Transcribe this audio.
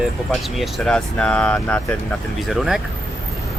Popatrzmy jeszcze raz na ten wizerunek.